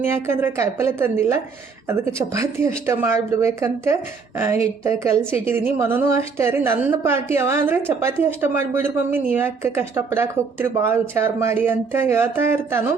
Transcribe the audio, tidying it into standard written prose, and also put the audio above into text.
ಯಾಕಂದ್ರೆ ಕಾಯಿಪಲ್ಯ ತಂದಿಲ್ಲ, ಅದಕ್ಕೆ ಚಪಾತಿ ಅಷ್ಟೇ ಮಾಡಿಬಿಡ್ಬೇಕಂತ ಹಿಟ್ಟು ಕಲಸಿ ಇಟ್ಟಿದ್ದೀನಿ. ಮನೂ ಅಷ್ಟೇ ರೀ, ನನ್ನ ಪಾರ್ಟಿ ಅವ ಅಂದ್ರೆ ಚಪಾತಿ ಅಷ್ಟೇ ಮಾಡಿಬಿಡ್ರಿ ಮಮ್ಮಿ, ನೀವು ಯಾಕೆ ಕಷ್ಟಪಡಕ್ಕೆ ಹೋಗ್ತೀರಿ, ಭಾಳ ವಿಚಾರ ಮಾಡಿ ಅಂತ ಹೇಳ್ತಾ ಇರ್ತಾನು.